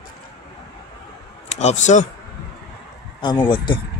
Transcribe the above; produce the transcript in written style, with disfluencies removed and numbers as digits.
없어? 아무것도.